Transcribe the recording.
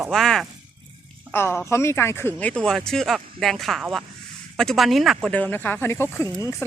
บอกว่า เขามีการขึงไอ้ตัวเชือกแดงขาวอะ ปัจจุบันนี้หนักกว่าเดิมนะคะ คราวนี้เขาขึง